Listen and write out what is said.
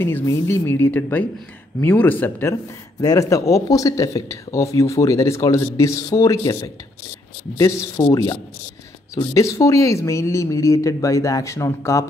Is mainly mediated by mu receptor, whereas the opposite effect of euphoria, that is called as dysphoric effect, dysphoria. So dysphoria is mainly mediated by the action on kappa.